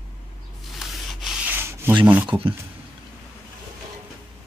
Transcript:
Muss ich mal noch gucken.